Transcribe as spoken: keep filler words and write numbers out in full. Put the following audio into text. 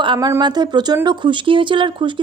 আমার মাথায় প্রচণ্ড খুশকি হয়েছিল, আর খুশকি।